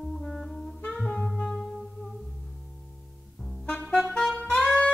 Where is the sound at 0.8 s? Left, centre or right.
Centre.